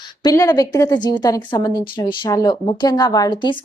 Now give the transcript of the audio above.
పిల్లల వ్యక్తిగత జీవితానికి సంబంధించిన విషయాల్లో ముఖ్యంగా వాళ్ళు తీసుకు